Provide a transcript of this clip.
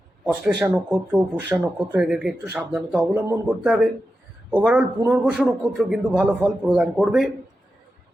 অশ্লেষা নক্ষত্র, পুষ্যা নক্ষত্র এদেরকে একটু সাবধানতা অবলম্বন করতে হবে। ওভারঅল পুনর্বসু নক্ষত্র কিন্তু ভালো ফল প্রদান করবে।